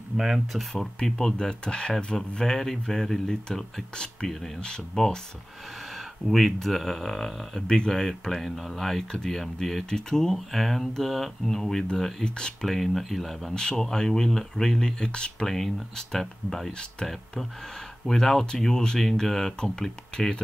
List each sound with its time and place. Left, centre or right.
0.2 s speech: centre
0.9 s speech: centre
6.2 s speech: centre
12.6 s speech: centre
13.6 s speech: centre
15.4 s speech: centre